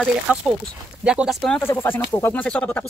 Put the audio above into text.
Fazer aos poucos. De acordo com as plantas, eu vou fazendo aos poucos. Algumas é só para botar por